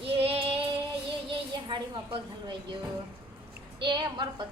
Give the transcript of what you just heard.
એ હાડીમાં પગ હલવાઈ ગયો. એ મારો.